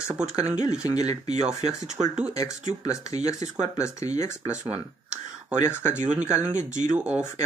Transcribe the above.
Suppose करेंगे, लिखेंगे let p of x equal to x cube plus 3x square plus 3x plus 1 और x का zero निकालेंगे, zero of.